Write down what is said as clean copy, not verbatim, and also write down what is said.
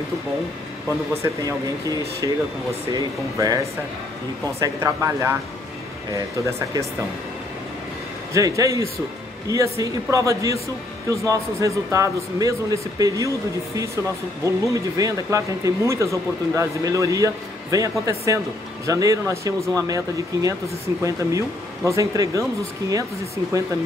Muito bom quando você tem alguém que chega com você e conversa e consegue trabalhar toda essa questão. Gente, é isso. E assim, e prova disso que os nossos resultados, mesmo nesse período difícil, nosso volume de venda, é claro que a gente tem muitas oportunidades de melhoria, vem acontecendo. Em janeiro nós tínhamos uma meta de 550 mil, nós entregamos os 550